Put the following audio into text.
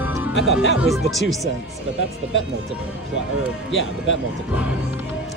I thought that was the 2 cents, but that's the bet multiplier. Or, yeah, the bet multiplier.